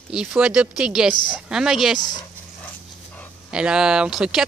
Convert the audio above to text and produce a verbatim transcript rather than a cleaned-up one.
Il faut adopter Guess. Hein, ma Guess? Elle a entre quatre.